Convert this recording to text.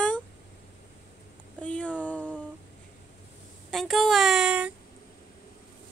哎喲，蛋糕啊！